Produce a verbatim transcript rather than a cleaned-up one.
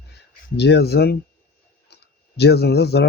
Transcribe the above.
Cihazın cihazınıza zarar.